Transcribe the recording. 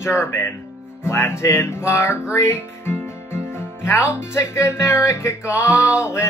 German, Latin, par Greek, Celtic and Arabic all.